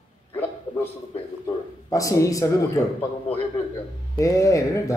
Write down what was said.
Graças a Deus, tudo bem, doutor. Paciência, viu, doutor? Para não morrer devendo. É verdade.